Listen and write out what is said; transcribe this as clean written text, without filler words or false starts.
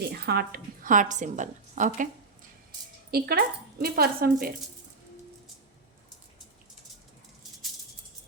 Heart symbol. Okay, ఇక్కడ మీ person పేరు.